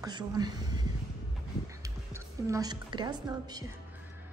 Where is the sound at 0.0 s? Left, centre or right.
Centre.